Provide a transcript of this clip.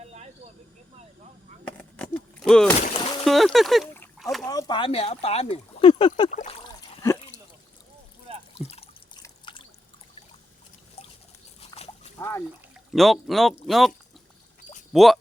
เอาปลาแม่ เอาปลาแม่ ยก ยก ยก บัว